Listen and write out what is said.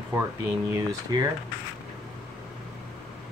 Port being used here.